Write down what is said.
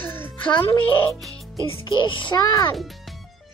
हम हैं इसकी शान।